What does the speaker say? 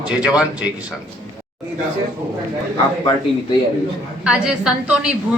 જય જવાન, જય કિસાન. આપ પાર્ટીની તૈયારી છે. આજે સંતોની ભૂમિ.